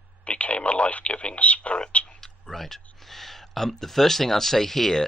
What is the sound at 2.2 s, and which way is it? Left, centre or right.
Speech, centre.